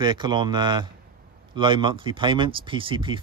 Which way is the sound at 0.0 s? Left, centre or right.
Centre.